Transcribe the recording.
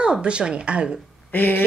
の部署に会う。